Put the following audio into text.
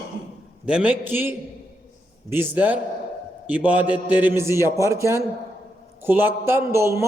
Demek ki bizler ibadetlerimizi yaparken kulaktan dolma.